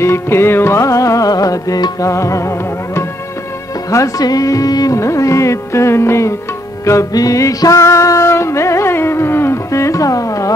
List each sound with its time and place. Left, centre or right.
0.0 s music: left
3.9 s music: left